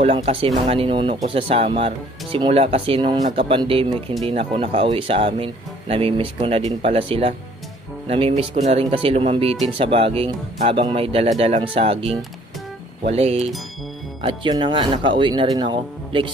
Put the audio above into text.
Lang kasi mga ninuno ko sa Samar. Simula kasi nung nagka-pandemic, hindi na ako nakauwi sa amin. Namimiss ko na din pala sila. Namimiss ko na rin kasi lumambitin sa baging habang may daladalang saging. Walay. At yun na nga, nakauwi na rin ako. Flex.